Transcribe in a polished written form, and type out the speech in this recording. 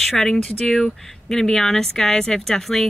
Shredding to do. I'm gonna be honest, guys, I've definitely